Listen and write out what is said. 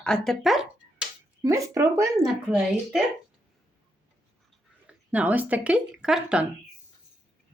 А тепер ми спробуємо наклеїти на ось такий картон.